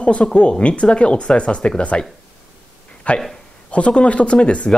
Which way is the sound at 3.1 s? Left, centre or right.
Left.